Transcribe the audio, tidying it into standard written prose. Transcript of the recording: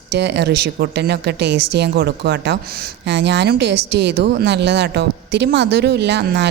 ഋഷിക്കുട്ടനൊക്കെ taste ചെയ്യാൻ കൊടുക്കുക കേട്ടോ. ഞാനും ടേസ്റ്റ് ചെയ്തു, നല്ലതാട്ടോ. ഒത്തിരി മധുരമില്ല, എന്നാലും.